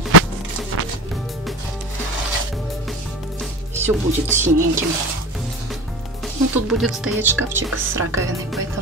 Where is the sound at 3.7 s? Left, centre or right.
Centre.